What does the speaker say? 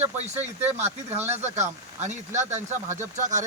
पैसे इथे मातीत घालण्याचं काम आणि इथल्या त्यांच्या भाजपच्या कार्य.